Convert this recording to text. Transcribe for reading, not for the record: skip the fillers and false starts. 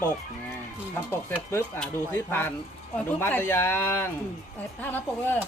ปก ทำปกเสร็จปุ๊บดูซิผ่านอนุมัติหรือยัง ใส่ผ้ามาปกเลย